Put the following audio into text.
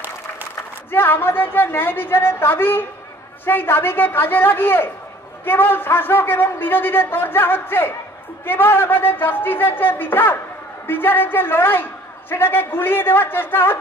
যে আমাদের যে ন্যায় বিচারের দাবি, সেই দাবিকে কাজে লাগিয়ে কেবল শাসক এবং বিরোধীদের দরজা হচ্ছে, কেবল আমাদের জাস্টিসের যে বিচারের যে লড়াই, সেটাকে গুলিয়ে দেওয়ার চেষ্টা হচ্ছে।